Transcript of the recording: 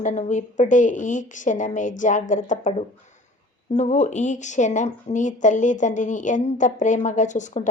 నువ్వు ఇప్పుడే ఈ క్షణమే జాగ్రత్త పడు. నువ్వు ఈ క్షణం నీ తల్లిదండ్రిని ఎంత ప్రేమగా చూసుకుంటావు.